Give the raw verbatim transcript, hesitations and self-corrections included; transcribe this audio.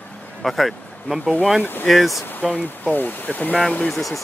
Okay, number one is going bald. If a man loses his